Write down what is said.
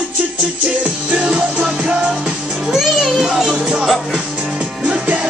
Fill up my cup. Mazel tov. Look at.